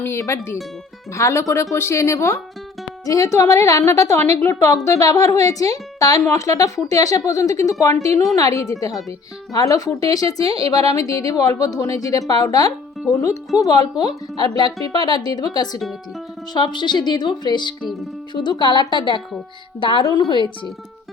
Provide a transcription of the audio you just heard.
আমি এবার দিয়ে দেবো। ভালো করে কষিয়ে নেব। যেহেতু আমার এই রান্নাটাতে অনেকগুলো টক দই ব্যবহার হয়েছে, তাই মশলাটা ফুটে আসা পর্যন্ত কিন্তু কন্টিনিউ নাড়িয়ে যেতে হবে। ভালো ফুটে এসেছে। এবার আমি দিয়ে দেবো অল্প ধনে জিরে পাউডার, হলুদ খুব অল্প, আর ব্ল্যাক পেপার, আর দিয়ে দেবো কাসুরি মেথি। সবশেষে দিয়ে দেবো ফ্রেশ ক্রিম। শুধু কালারটা দেখো, দারুণ হয়েছে।